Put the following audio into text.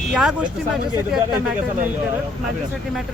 या गोष्टी माझ्यासाठी आता मॅटर नाही करत. माझ्यासाठी मॅटर.